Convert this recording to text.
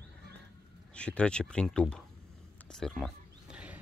Și trece prin tub sârma.